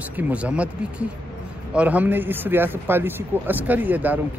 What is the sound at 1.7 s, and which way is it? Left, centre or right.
Speech, centre.